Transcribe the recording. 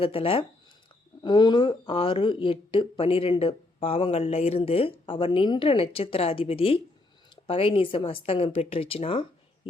3, 6, 8, 12 பாவங்களில் இருந்து அவர் நின்ற நட்சத்திர அதிபதி பகை நீசம் அஸ்தங்கம் பெற்றுச்சுன்னா.